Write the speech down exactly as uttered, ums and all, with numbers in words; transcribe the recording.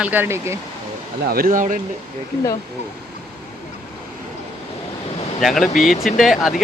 ആൾക്കാരുടെയൊക്കെ. അല്ല, അവരിത് അവിടെ ഉണ്ട്. ഉണ്ടോ? ഞങ്ങൾ ബീച്ചിന്റെ അധികം.